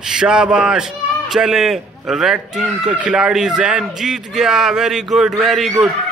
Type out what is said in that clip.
शाबाश, चले red team के खिलाड़ी ज़ैन जीत गया। Very good, very good.